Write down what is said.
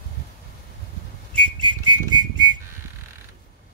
(no speech)